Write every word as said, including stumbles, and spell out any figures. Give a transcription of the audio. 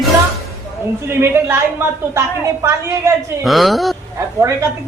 না, অংশু যে মেয়েটা লাইন মারতো তাকে নিয়ে পালিয়ে গেছে। আর পরের কাছে।